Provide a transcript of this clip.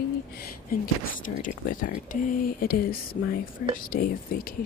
And get started with our day. It is my first day of vacation.